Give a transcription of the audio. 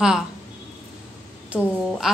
हाँ, तो।